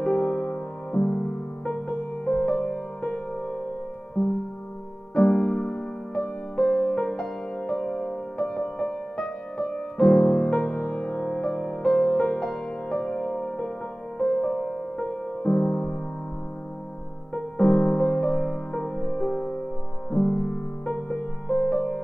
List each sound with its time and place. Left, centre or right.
0.0 s music: centre
2.4 s music: centre
4.2 s music: centre
5.1 s music: centre
10.6 s music: left
11.0 s music: centre
11.8 s music: centre
12.9 s music: centre
17.3 s music: centre
21.1 s music: centre
21.6 s music: centre